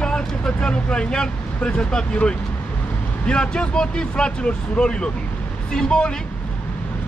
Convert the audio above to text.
Alt cetățean ucrainean prezentat eroic. Din acest motiv, fraților și surorilor, simbolic,